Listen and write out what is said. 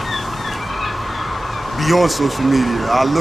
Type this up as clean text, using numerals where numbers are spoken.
Beyond social media. I look.